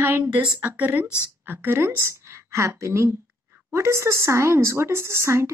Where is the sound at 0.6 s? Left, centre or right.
Right.